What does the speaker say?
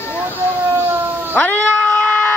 Arina!